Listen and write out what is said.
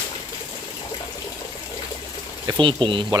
ไอ้ฟุ้งปรุงบ่